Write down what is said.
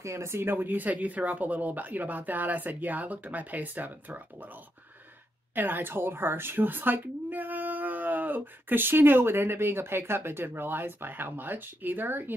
And I said, you know, when you said you threw up a little about, you know, about that, I said, yeah, I looked at my pay stub and threw up a little. And I told her, she was like, no, because she knew it would end up being a pay cut, but didn't realize by how much either, you